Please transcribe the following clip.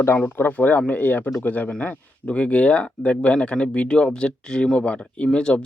Download করার পরে আপনি এই অ্যাপে ঢুকে যাবেন। হ্যাঁ, ঢুকে গিয়ে দেখবেন এখানে video object remover, image.